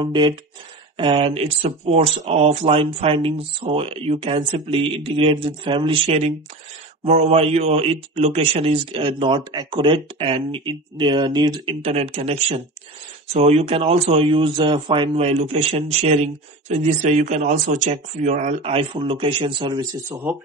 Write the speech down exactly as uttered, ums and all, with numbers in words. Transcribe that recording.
Update, and it supports offline finding, so you can simply integrate with family sharing. Moreover, your it location is uh, not accurate and it uh, needs internet connection. So you can also use uh, Find My Location sharing. So in this way you can also check your iPhone location services. So hope.